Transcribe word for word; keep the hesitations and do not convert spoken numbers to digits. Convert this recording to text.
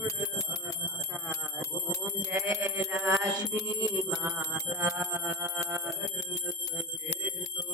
Om Jai Lakshmi Mata.